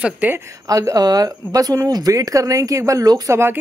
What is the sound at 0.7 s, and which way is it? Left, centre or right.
Speech, right.